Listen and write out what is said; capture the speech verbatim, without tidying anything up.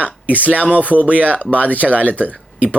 Islamophobia ബാധിച്ച കാലത്ത് ഇപ്പോൾ.